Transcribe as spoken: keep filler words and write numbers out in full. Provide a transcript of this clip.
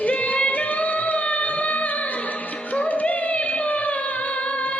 যেন আমায় খুঁজে।